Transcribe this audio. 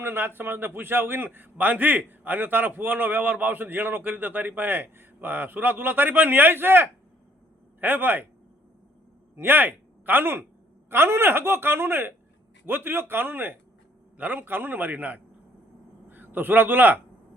નાથ સમાજને પૂછ્યા વગર બાંધી અને તારા ફુવાનો વ્યવહાર બાવશે ઝીણાનો કરી દે. તારી પાસે સુરાદુલા, તારી પાસે ન્યાય છે? હે ભાઈ, ન્યાય કાનૂન, કાનૂને હગો, કાનૂને ગોત્રીઓ, કાનૂને ધર્મ, કાનૂને મારી નાચ. તો સુરાદુલા.